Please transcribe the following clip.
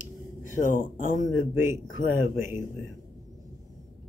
So I'm the big crybaby.